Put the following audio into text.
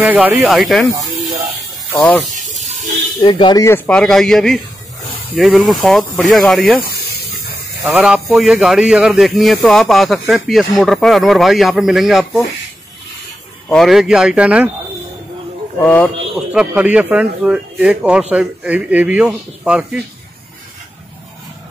है गाड़ी i10 और एक गाड़ी ये स्पार्क आई है अभी, ये बिल्कुल बहुत बढ़िया गाड़ी है। अगर आपको ये गाड़ी अगर देखनी है तो आप आ सकते हैं PS motor पर, अनवर भाई यहाँ पे मिलेंगे आपको। और एक ये i10 है और उस तरफ खड़ी है फ्रेंड्स एक और एवीओ स्पार्क की।